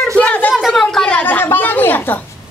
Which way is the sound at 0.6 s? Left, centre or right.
Centre.